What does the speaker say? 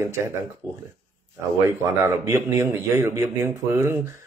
ចេះដឹងខ្ពស់ទេអ្វីគ្រាន់តែរបៀបនាងនិយាយរបៀបនាងធ្វើហ្នឹង។